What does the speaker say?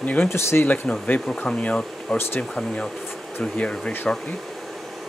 And you're going to see, like, you know, vapor coming out or steam coming out through here very shortly.